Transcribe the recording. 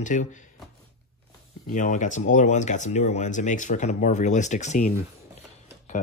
Into. You know, I got some older ones, got some newer ones. It makes for kind of more realistic scene.